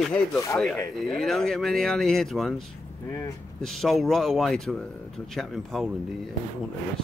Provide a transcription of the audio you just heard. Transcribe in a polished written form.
Head, look there. Head, yeah. You don't get many Alley Heads ones. Yeah. This sold right away to a chap in Poland. He wanted this.